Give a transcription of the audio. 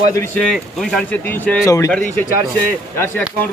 150, 200, 250, 300, चवळी. 350, 400, 451.